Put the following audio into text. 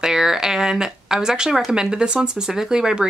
There, and I was actually recommended this one specifically by Brie.